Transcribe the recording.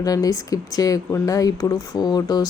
చూడండి స్కిప్ చేయకుండా. ఇప్పుడు ఫొటోస్.